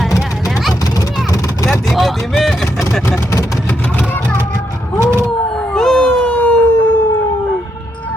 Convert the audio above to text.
લે, ધીમે ધીમે.